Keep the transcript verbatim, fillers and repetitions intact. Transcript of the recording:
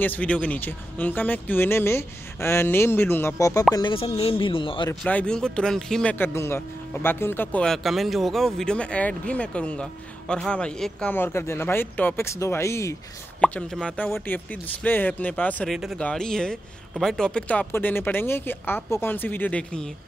इस वीडियो के नीचे, उनका मैं Q N A में नेम भी लूँगा, पॉपअप करने के साथ नेम भी लूँगा और रिप्लाई भी उनको तुरंत ही मैं कर दूँगा। और बाकी उनका कमेंट जो होगा वो वीडियो में ऐड भी मैं करूँगा। और हाँ भाई, एक काम और कर देना भाई, टॉपिक्स दो भाई। ये चमचमाता हुआ T F T display है अपने पास, रेडर गाड़ी है, तो भाई टॉपिक तो आपको देने पड़ेंगे कि आपको कौन सी वीडियो देखनी है।